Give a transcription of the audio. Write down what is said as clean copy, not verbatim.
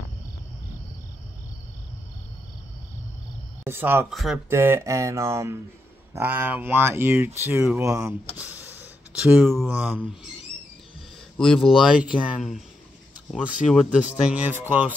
I saw a cryptid, and I want you to leave a like, and we'll see what this thing is close.